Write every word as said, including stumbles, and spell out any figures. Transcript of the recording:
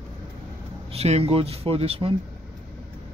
Same goes for this one.